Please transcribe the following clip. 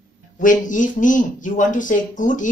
When evening, you want to say good.